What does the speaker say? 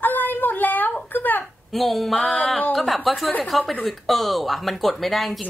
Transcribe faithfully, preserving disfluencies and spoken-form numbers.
อะไรหมดแล้วคือแบบ งงมาก เอองง ก็แบบก็ช่วยกันเข้าไปดูอีกเออว่ะ มันกดไม่ได้จริง